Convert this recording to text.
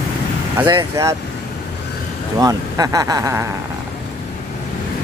Masih sehat. Cuman.